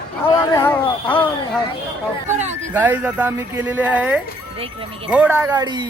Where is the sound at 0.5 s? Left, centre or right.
Centre.